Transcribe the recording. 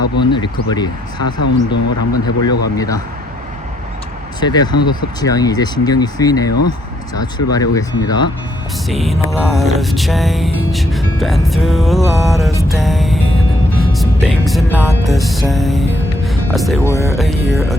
4분 recovery 44 운동을 한번 해보려고 합니다. 최대 산소 섭취량이 이제 신경이 쓰이네요. 자, 출발해 보겠습니다. I've seen a lot of change, been through a lot of pain. Some things are not the same as they were a year.